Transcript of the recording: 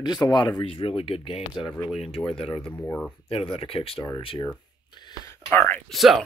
Just a lot of these really good games that I've really enjoyed that are the more, you know, that are Kickstarters here. All right, so.